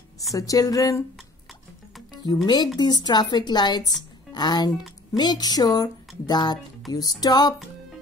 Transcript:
So children, you make these traffic lights and make sure that you stop.